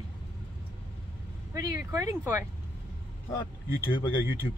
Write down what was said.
What are you recording for? YouTube. I got a YouTube